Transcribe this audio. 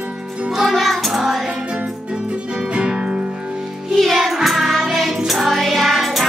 Wundervoll. Hier im Abenteuerland.